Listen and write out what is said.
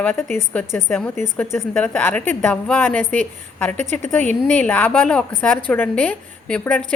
తర్వాత తీసుకొచ్చేసాము. తీసుకొచ్చేసిన తర్వాత అరటి దవ్వ అనేసి అరటి చెట్టుతో ఎన్ని లాభాలు ఒక్కసారి చూడండి. మేము ఎప్పుడు అరటి